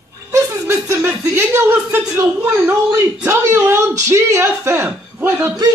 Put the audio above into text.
This is Mr. Missy, and you're listening to the one and only WLG-FM, where the